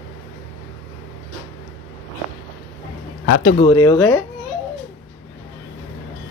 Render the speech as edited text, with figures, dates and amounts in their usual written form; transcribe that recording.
आप तो गोरे हो गए।